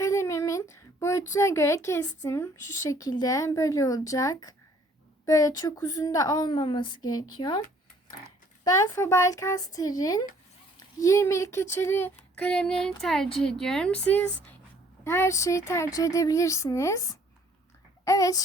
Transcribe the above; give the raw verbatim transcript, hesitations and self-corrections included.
Kalemimin boyutuna göre kestim. Şu şekilde böyle olacak. Böyle çok uzun da olmaması gerekiyor. Ben Faber-Castell'in yirmili keçeli kalemlerini tercih ediyorum. Siz her şeyi tercih edebilirsiniz. Evet.